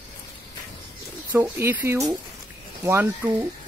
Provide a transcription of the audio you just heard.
So if you want to